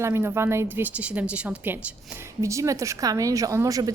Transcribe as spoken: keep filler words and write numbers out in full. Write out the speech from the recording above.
Laminowanej dwieście siedemdziesiąt pięć. Widzimy też kamień, że on może być